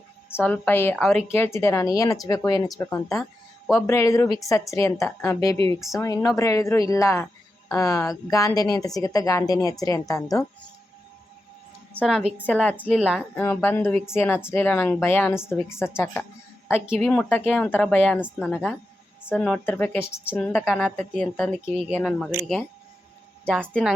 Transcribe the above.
ಸ್ವಲ್ಪ ಅವ್ರಿಗೆ ಕೇಳ್ತಿದ್ದೆ ನಾನು, ಏನು ಹಚ್ಚಬೇಕು ಏನು ಹಚ್ಚಬೇಕು ಅಂತ. ಒಬ್ರು ಹೇಳಿದರು ವಿಕ್ಸ್ ಹಚ್ಚಿರಿ ಅಂತ, ಬೇಬಿ ವಿಕ್ಸು. ಇನ್ನೊಬ್ರು ಹೇಳಿದರು ಇಲ್ಲ, ಗಾಂಧೆಣ್ಣೆ ಅಂತ ಸಿಗುತ್ತೆ, ಗಾಂಧೆಣ್ಣೆ ಹಚ್ಚಿರಿ ಅಂತ ಅಂದು. ಸೊ ನಾನು ವಿಕ್ಸ್ ಎಲ್ಲ ಹಚ್ಚಲಿಲ್ಲ. ಬಂದು ವಿಕ್ಸ್ ಏನು ಹಚ್ಚಲಿಲ್ಲ, ನಂಗೆ ಭಯ ಅನ್ನಿಸ್ತು ವಿಕ್ಸ್ ಹಚ್ಚಕ್ಕೆ. ಆ ಕಿವಿ ಮುಟ್ಟೋಕ್ಕೆ ಒಂಥರ ಭಯ ಅನ್ನಿಸ್ತು ನನಗೆ. ಸೊ ನೋಡ್ತಿರ್ಬೇಕು ಎಷ್ಟು ಚಂದ ಕಾಣತೈತಿ ಅಂತಂದು ಕಿವಿಗೆ ನನ್ನ ಮಗಳಿಗೆ. ಜಾಸ್ತಿ ನಂಗೆ.